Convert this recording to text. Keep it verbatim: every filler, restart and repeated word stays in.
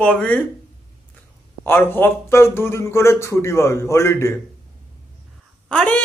পাবি, আর সপ্তাহে দুদিন করে ছুটি পাবি, হলিডে। আরে।